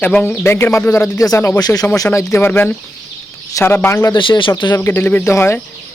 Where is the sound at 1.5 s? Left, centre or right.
Left.